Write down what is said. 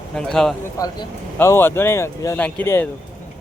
નંખાવા. હવે વાંધો નહીં, બીજા નાખી દે તો.